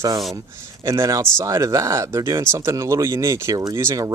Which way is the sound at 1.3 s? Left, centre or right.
Right.